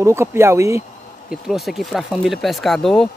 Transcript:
Uruca Piauí, que trouxe aqui para a família pescador.